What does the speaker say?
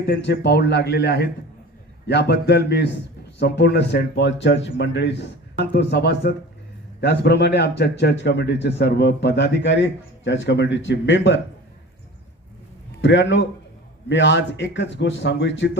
त्यांचे पाऊल लागलेले आहेत. याबद्दल मी संपूर्ण Saint Paul church मंडळी, तो सभासद, त्याचप्रमाणे आमच्या चर्च कमिटीचे सर्व पदाधिकारी, चर्च कमिटीचे मेंबर, प्रियांनो, मी आज एकच गोष्ट सांगू इच्छितो.